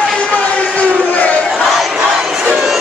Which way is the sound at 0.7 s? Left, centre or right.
Left.